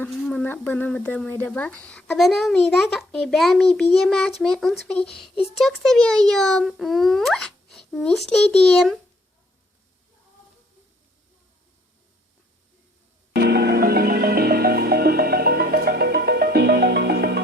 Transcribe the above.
Bana mı da merhaba. Abone olmayı, like atmayı, beğenmeyi, bildirimi açmayı unutmayın. Sizi çok seviyorum. Nişledim.